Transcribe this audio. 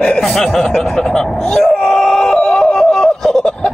No!